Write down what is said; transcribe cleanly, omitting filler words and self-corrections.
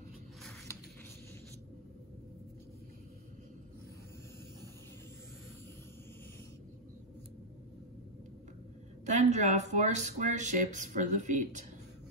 Then draw 4 square shapes for the feet.